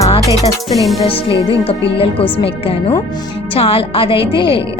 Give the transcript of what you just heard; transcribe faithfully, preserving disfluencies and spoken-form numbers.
నాకైతే అస్సలు ఇంట్రెస్ట్ లేదు, ఇంకా పిల్లల కోసం ఎక్కాను. చాలా అదైతే.